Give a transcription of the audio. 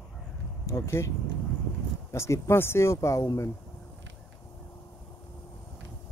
Ok? Paske panse yo pa ou menm.